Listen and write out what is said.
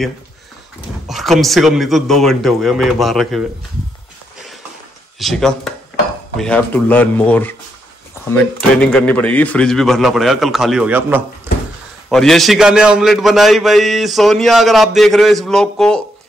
और कम से कम नहीं तो 2 घंटे हो गए हमें ये बाहर रखे हुए। Yashika, we have to learn more, हमें ट्रेनिंग करनी पड़ेगी, फ्रिज भी भरना पड़ेगा, कल खाली हो गया अपना। और यशिका ने ऑमलेट बनाई भाई। सोनिया, अगर आप देख रहे हो इस ब्लॉग को,